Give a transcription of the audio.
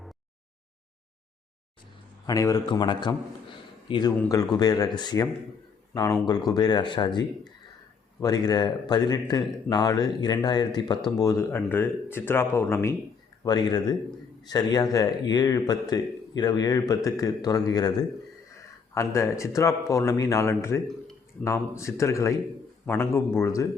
அனைவருக்கும் வணக்கம். இது உங்கள் குபேர ரகசியம். நான் உங்கள் குபேர அஷாஜி. வருகிற 18/4/2019 அன்று சித்ரா பௌர்ணமி வருகிறது. சரியாக 7:10, இரவு 7:10க்கு தொடங்குகிறது. அந்த சித்ரா பௌர்ணமி நாளன்று நாம் சித்தர்களை வணங்கும் பொழுது.